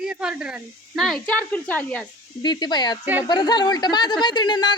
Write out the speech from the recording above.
एक ऑर्डर आली नाही, 4 किलोची आली आज. देते बाई आज तुला. बरं झालं उलट माझं मैत्रिणी.